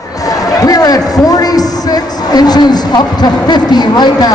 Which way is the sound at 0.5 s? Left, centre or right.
Left.